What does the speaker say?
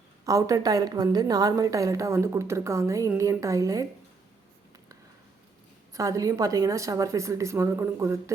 Outer toilet வந்து normal டாய்லெட்டாக வந்து கொடுத்துருக்காங்க, Indian toilet. So அதுலேயும் பார்த்தீங்கன்னா ஷவர் ஃபெசிலிட்டிஸ் முதற்கொண்டு கொடுத்து.